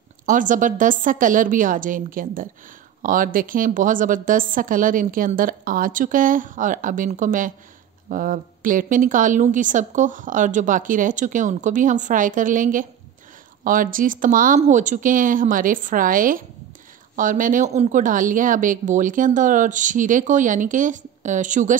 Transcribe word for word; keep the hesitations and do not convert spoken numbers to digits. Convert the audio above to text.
और ज़बरदस्त सा कलर भी आ जाए इनके अंदर। और देखें बहुत ज़बरदस्त सा कलर इनके अंदर आ चुका है। और अब इनको मैं प्लेट में निकाल लूँगी सबको, और जो बाकी रह चुके हैं उनको भी हम फ्राई कर लेंगे। और जी तमाम हो चुके हैं हमारे फ्राई, और मैंने उनको डाल लिया है अब एक बोल के अंदर। और शीरे को यानी कि शुगर।